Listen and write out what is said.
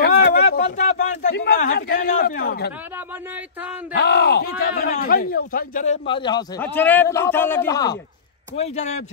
اوئے، اوئے، بندہ بݨ تے میں ہٹکیندا پیاں۔ تیݙا ٻنا اتھاں آندے۔ ہاں۔ کتھے ٻنا آندے؟ اتھائیں جریب ماری ہاسے۔ ہاں، جریب کتھاں لڳی پئی ہے؟ کوئی جریب۔